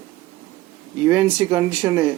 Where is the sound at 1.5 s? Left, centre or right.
Centre.